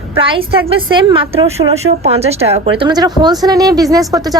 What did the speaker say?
Price থাকবে same, মাত্র 1650 টাকা করে। তোমরা যারা হোলসেলে নিয়ে বিজনেস করতে চাও।